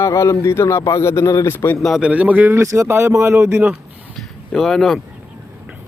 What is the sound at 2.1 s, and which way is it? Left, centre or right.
Speech, right.